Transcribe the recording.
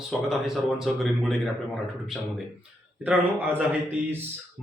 स्वागत आहे सर्वांचं green gold agree आपल्या मराठी युट्यूब चॅनलमध्ये. मित्रांनो, आज आहे 30.